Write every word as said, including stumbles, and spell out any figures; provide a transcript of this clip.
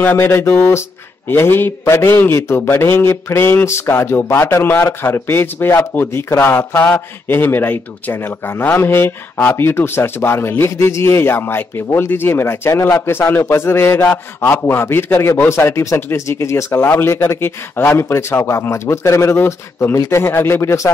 मेरे दोस्त, यही पढ़ेंगे तो बढ़ेंगे फ्रेंड्स का जो वाटर मार्क हर पेज पे आपको दिख रहा था, यही मेरा यूट्यूब चैनल का नाम है। आप YouTube search bar में लिख दीजिए या माइक पे बोल दीजिए, मेरा चैनल आपके सामने उपस्थित रहेगा। आप वहां विजिट करके बहुत सारे tips and tricks G K G S का लाभ लेकर के आगामी परीक्षाओं को आप मजबूत करें मेरे दोस्त। तो मिलते हैं अगले वीडियो के साथ।